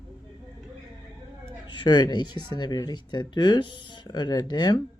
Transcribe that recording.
Şöyle ikisini birlikte düz örelim.